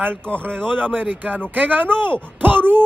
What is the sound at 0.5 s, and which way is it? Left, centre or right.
Speech, centre.